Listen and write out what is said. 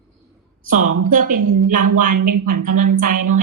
สองเพื่อเป็นรางวัลเป็นขวัญกำลังใจเนาะ